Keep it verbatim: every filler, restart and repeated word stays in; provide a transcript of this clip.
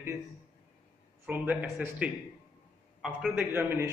Is from the S S T. After the examination.